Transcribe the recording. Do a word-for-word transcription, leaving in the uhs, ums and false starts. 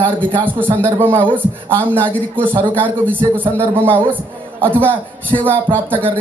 विकासको सन्दर्भमा होस्, आम नागरिकको सरोकारको विषयको सन्दर्भमा होस् अथवा सेवा प्राप्त गर्ने।